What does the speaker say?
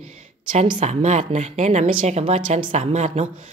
ฉันสามารถนะ แนะนำไม่ใช้คำว่าฉันสามารถเนาะ